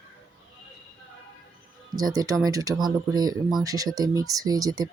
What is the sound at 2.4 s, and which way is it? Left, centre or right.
Speech, centre.